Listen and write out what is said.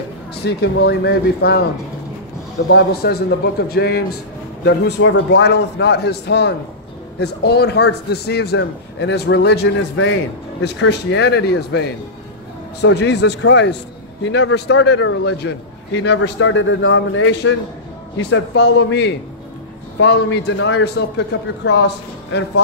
Seek him while he may be found. The Bible says in the book of James that whosoever bridleth not his tongue, his own heart deceives him, and his religion is vain. His Christianity is vain. So Jesus Christ, he never started a religion. He never started a denomination. He said, follow me. Follow me, deny yourself, pick up your cross, and follow.